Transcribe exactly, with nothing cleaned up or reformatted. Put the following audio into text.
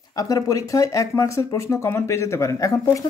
আপনারা পরীক্ষায় এক মার্কসের প্রশ্ন কমন পেয়ে যেতে পারেন। এখন প্রশ্ন।